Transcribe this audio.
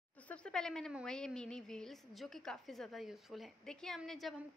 तो सबसे पहले मैंने मंगवाई ये मिनी व्हील्स, जो कि काफ़ी ज़्यादा यूज़फुल है। देखिए, हमने जब हम